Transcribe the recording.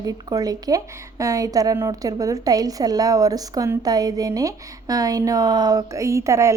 ಇಟ್ಕೊಳ್ಳಿಕ್ಕೆ ಈ ಥರ ನೋಡ್ತಿರ್ಬೋದು, ಟೈಲ್ಸ್ ಎಲ್ಲ ಒರೆಸ್ಕೊತಾ ಇದ್ದೀನಿ. ಇನ್ನು ಈ ಥರ.